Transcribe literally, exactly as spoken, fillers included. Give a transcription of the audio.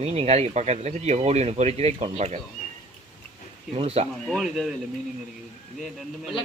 மீன் கறிக்கு பக்கத்தில் பெரிய கோழி ஒன்று பொரிச்சு வைக்கணும் பக்கத்தில் முழுசா. கோழி தேவையில்லை, மீன் இருக்குது. இதே ரெண்டுமே.